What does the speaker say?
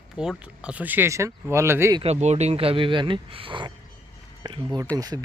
Sports association వాళ్ళది. ఇక్కడ boating అవి ఇవి అన్ని బోటింగ్స్.